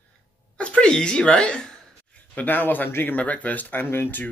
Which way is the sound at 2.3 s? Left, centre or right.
Left.